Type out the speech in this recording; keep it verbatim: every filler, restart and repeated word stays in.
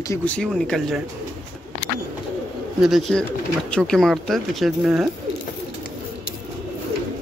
की घुसी वो निकल जाए। ये देखिए बच्चों के मारते हैं, देखिए इसमें है।